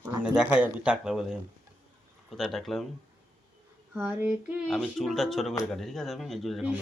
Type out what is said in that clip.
মানে দেখাই আর কি টাকলা বলে। কোথায় টাকলা আমি? হরে কৃষ্ণ। আমি চুলটা ছোট করে কাটি, ঠিক আছে? আমি এই জন্য এরকম।